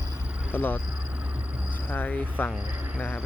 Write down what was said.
ตลอด ชายฝั่งนะฮะ